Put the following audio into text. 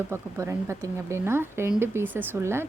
பார்க்க போகிறேன்னு பார்த்தீங்க அப்படின்னா 2 பீசஸ் உள்ள.